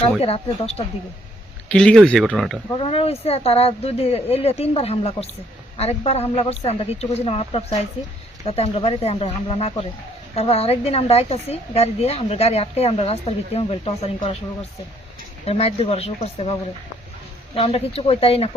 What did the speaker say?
কালকে রাত্রে 10টার দিকে। কি লিখে হয়েছে ঘটনাটা? ঘটনা হয়েছে, তারা দুই দিন এলে তিনবার হামলা করছে। আরেকবার হামলা করছে, আমরা কিচ্ছু করছি না, মাপ টাপ চাইছি যাতে আমরা বাড়িতে আমরা হামলা না করে। তারপর আরেকদিন আমরা আইতাছি গাড়ি দিয়ে, আমরা গাড়ি আটকে আমরা রাস্তার ভিতরে মোবাইল টর্চারিং করা শুরু করছে, মারধর করা শুরু করছে বাবুরে। তো আমরা কিচ্ছু কইতাই না।